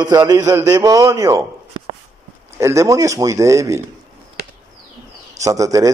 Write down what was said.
Neutraliza el demonio. El demonio es muy débil. Santa Teresa.